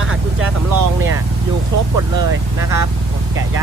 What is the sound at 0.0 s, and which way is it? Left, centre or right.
Vehicle, right.